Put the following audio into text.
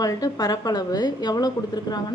பரப்பளவு எவ்வளோ கொடுத்துருக்குறாங்கன்னா?